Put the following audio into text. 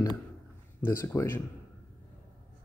This equation.